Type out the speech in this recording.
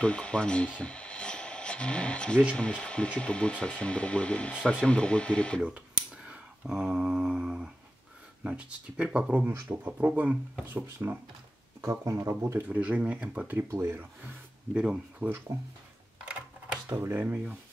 Только помехи. Ну, вечером, если включить, то будет совсем другой переплет. Значит, теперь попробуем что? Попробуем, собственно, как он работает в режиме MP3 плеера. Берем флешку, вставляем ее.